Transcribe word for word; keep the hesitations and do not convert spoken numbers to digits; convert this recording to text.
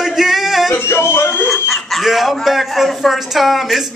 Again. Let's go, baby. Yeah, I'm back for the first time. It's